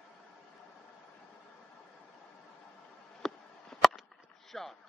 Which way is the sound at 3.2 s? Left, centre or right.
Centre.